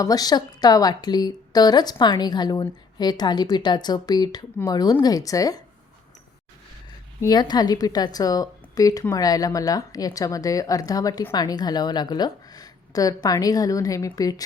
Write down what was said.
आवश्यकता वाटली तरच पाणी घालून हे थालीपीठाचं पीठ मळून घ्यायचं आहे. या थालीपीठाचं पीठ मळायला मला याच्यामध्ये अर्धा वाटी पाणी घालावं लागलं. तर पाणी घालून हे मी पीठ.